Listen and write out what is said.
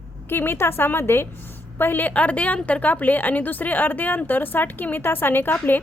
किमी तासामध्ये पहिले अर्धे अंतर कापले आणि दुसरे अर्धे अंतर 60 किमी तासाने कापले.